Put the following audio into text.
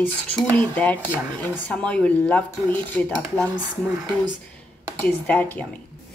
It's truly that yummy. In summer, you will love to eat with applams, murukkus. It is that yummy.